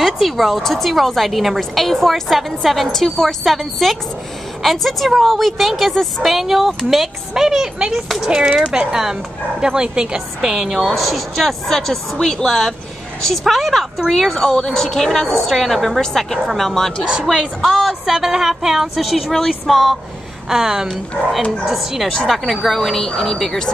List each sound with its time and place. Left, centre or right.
0.0 s a woman's voice: centre
17.1 s a woman's voice: centre
20.4 s a woman's voice: centre